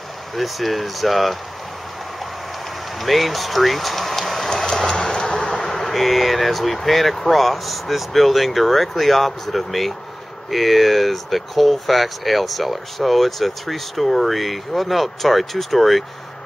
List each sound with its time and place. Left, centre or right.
0.4 s speech: centre
3.0 s speech: centre
4.5 s a sound: centre
5.4 s speech: centre